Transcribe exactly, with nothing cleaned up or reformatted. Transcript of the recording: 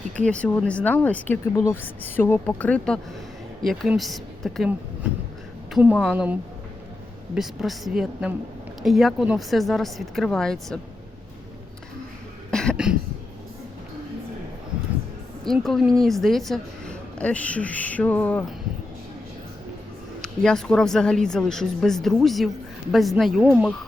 Скільки я всього не знала, і скільки було всього покрито якимсь таким туманом безпросвітним. І як воно все зараз відкривається. Інколи мені здається, що, що я скоро взагалі залишусь без друзів, без знайомих.